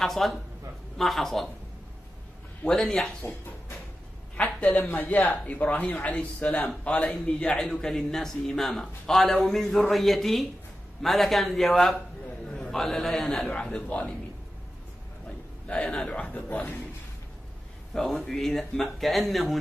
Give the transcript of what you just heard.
حصل؟ ما حصل ولن يحصل. حتى لما جاء إبراهيم عليه السلام قال إني جاعلك للناس إماما، قال ومن ذريتي، ماذا كان الجواب؟ قال لا ينال عهد الظالمين. طيب، لا ينال عهد الظالمين. كأن.